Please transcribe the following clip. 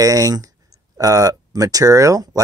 Material.